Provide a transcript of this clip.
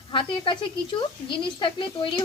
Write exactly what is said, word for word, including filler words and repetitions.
হাতের কাছে কিছু জিনিস থাকলে তৈরি।